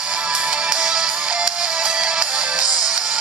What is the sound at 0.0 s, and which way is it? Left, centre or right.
Music, right.